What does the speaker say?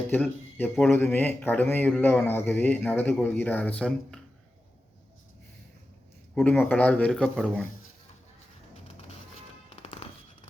எப்பொழுதுமே கடுமையுள்ளவனாகவே நடந்து கொள்கிற அரசன் குடிமக்களால் வெறுக்கப்படுவான்.